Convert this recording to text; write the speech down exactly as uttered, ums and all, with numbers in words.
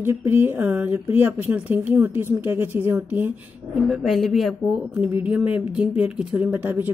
जो प्री जो pre operational thinking होती है, इसमें क्या क्या चीज़ें होती हैं, ये मैं पहले भी आपको अपनी वीडियो में जीन पियाजेट की थ्योरी में बता भी चुकी।